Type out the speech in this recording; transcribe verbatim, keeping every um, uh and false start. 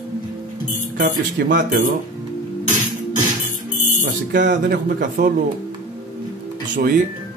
Κάποιος κοιμάται εδώ. Βασικά δεν έχουμε καθόλου ζωή.